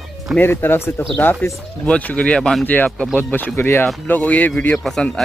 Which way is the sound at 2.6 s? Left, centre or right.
Left.